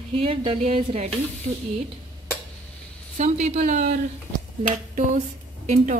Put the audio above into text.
Here daliya is ready to eat. Some people are lactose intolerant.